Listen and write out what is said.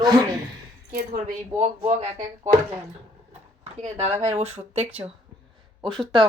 লোক নেই, কে ধরবে? এই বক বক একা একা করা যায় না। ঠিক আছে, দাদা ভাইয়ের ওষুধ দেখছো, ওষুধটা।